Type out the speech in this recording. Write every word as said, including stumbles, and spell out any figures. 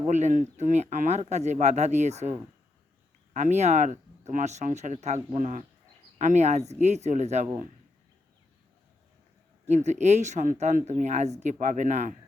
বললেন, তুমি আমার কাজে বাধা দিয়েছ, আমি আর তোমার সংসারে থাকবো না, আমি আজকেই চলে যাব, কিন্তু এই সন্তান তুমি আজকে পাবে না।